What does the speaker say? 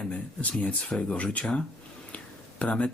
Zmieniać swojego życia.